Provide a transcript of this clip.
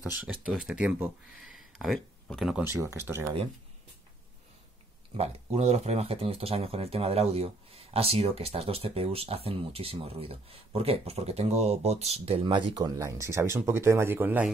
Todo este tiempo. A ver, ¿por qué no consigo que esto se vea bien? Vale, uno de los problemas que he tenido estos años con el tema del audio ha sido que estas dos CPUs hacen muchísimo ruido. ¿Por qué? Pues porque tengo bots del Magic Online. Si sabéis un poquito de Magic Online,